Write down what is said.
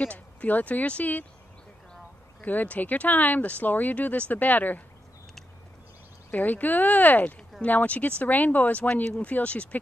Feel it through your seat. Good girl. Good. Take your time. The slower you do this, the better. Very good. Now when she gets the rainbow is when you can feel she's picked.